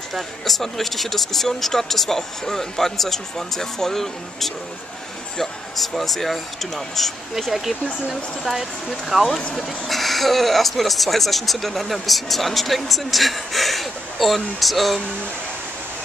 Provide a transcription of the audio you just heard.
Statt? Es fanden richtige Diskussionen statt. Es war auch in beiden Sessions waren sehr voll und ja, es war sehr dynamisch. Welche Ergebnisse nimmst du da jetzt mit raus für dich? Erstmal, dass zwei Sessions hintereinander ein bisschen zu anstrengend sind. Und